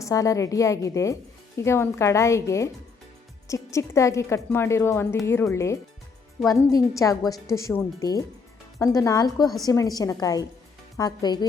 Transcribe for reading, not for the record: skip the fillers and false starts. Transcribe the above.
ಮಸಾಲ ರೆಡಿಯಾಗಿದೆ. ಈಗ ಒಂದು ಕಡಾಯಿಗೆ ಚಿಕ್ಕ ಚಿಕ್ಕದಾಗಿ ಕಟ್ ಮಾಡಿರುವ ಒಂದು ಈರುಳ್ಳಿ, 1 ಇಂಚಾಗುವಷ್ಟು ಶುಂಠಿ, ಒಂದು 4 ಹಸಿಮೆಣಸಿನಕಾಯಿ ಹಾಕಬೇಕು.